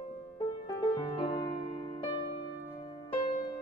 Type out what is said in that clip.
(no speech)